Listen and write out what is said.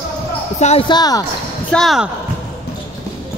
Isa, isa. Isa.